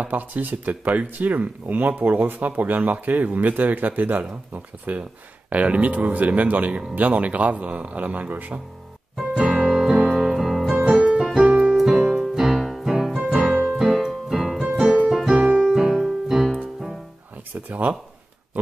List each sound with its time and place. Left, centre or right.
0.0 s speech: right
9.1 s music: centre
11.0 s keyboard: centre
11.3 s piano: centre
11.7 s keyboard: centre
12.9 s music: centre
13.7 s keyboard: centre
17.6 s speech: right